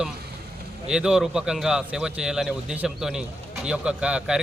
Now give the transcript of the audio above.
ఏదో రూపకంగా సేవ చేయాలనే ఉద్దేశంతో ఈ యొక్క.